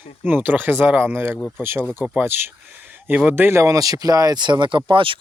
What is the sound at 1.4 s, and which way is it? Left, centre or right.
Speech, centre.